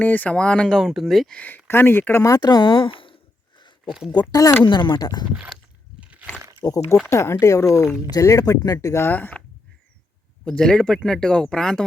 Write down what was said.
సమానంగా ఉంటుంది. కానీ ఇక్కడ మాత్రం ఒక గుట్టలాగా ఉందన్నమాట. ఒక గుట్ట అంటే ఎవరో జల్లెడ పట్టినట్టుగా ఒక ప్రాంతం.